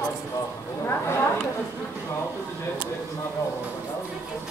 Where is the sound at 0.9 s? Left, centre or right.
Left.